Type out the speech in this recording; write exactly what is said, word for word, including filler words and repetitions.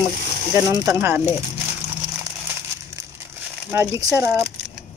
Mag, ganun tanghali. Magic sarap.